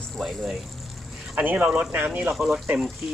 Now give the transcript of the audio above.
สวยเลย อันนี้เรารดน้ำนี่เราก็รดเต็มที่